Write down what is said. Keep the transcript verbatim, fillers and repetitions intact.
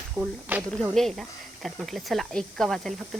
स्कूलमधून घेऊन यायला. तर म्हटलं चला, एक वाजायला फक्त.